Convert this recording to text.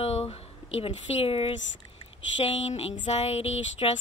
even fears, shame, anxiety, stress.